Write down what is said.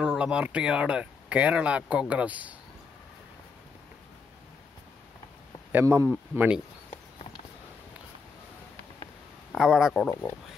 ഉള്ള പാർട്ടിയാണ് കേരള കോൺഗ്രസ്. MM മണി അവിടെ കൊടുക്കും.